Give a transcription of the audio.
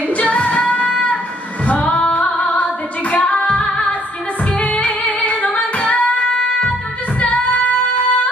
All that you got, skin to skin, oh my God, don't you stop.